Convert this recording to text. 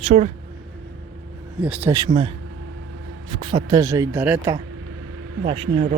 Wieczór. Jesteśmy w kwaterze Idareta. Właśnie.